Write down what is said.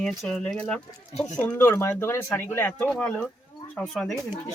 নিয়ে চলে গেলাম। খুব সুন্দর মায়ের দোকানের শাড়িগুলো এত ভালো, সবসময় দেখেছেন কি।